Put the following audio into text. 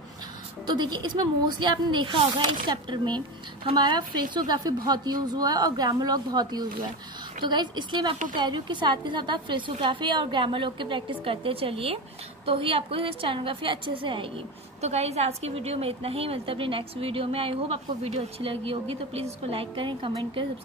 तो देखिए इसमें मोस्टली आपने देखा होगा इस चैप्टर में हमारा फ्रेसोग्राफी बहुत यूज़ हुआ है और ग्रामरलॉग बहुत यूज़ हुआ है। तो गाइज इसलिए मैं आपको कह रही हूँ कि साथ के साथ आप फ्रेसोग्राफी और ग्रामरलॉग की प्रैक्टिस करते चलिए, तो ही आपको स्टेनोग्राफी अच्छे से आएगी। तो गाइज आज की वीडियो में इतना ही, मिलता है अपनी नेक्स्ट वीडियो में। I hope आपको वीडियो अच्छी लगी होगी, तो प्लीज़ इसको लाइक करें, कमेंट करें।